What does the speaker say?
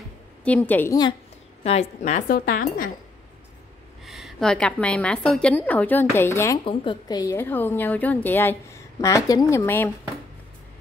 Chim chỉ nha. Rồi mã số 8 nè. Rồi cặp này mã số 9 rồi chú anh chị, dáng cũng cực kỳ dễ thương nha cô chú anh chị ơi. Mã 9 giùm em.